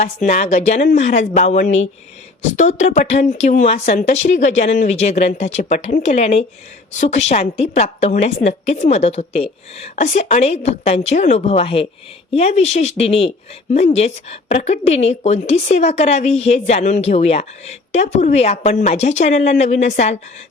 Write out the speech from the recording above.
उपासना, गजानन महाराज बावन्नी स्तोत्र पठन किंवा संतश्री गजानन विजय ग्रंथाचे पठन केल्याने सुखशांती प्राप्त होण्यास नक्कीच मदत होते, असे अनेक भक्तांचे अनुभव आहे. या विशेष दिनी म्हणजेच प्रकट दिनी कोणती सेवा करावी हे जाणून घेऊया. त्यापूर्वी आपण माझ्या चॅनलला नवीन असाल.